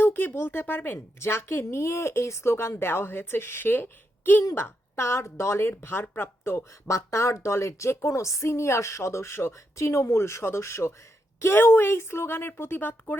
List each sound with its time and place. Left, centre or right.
0.0 s speech: left
0.9 s speech: left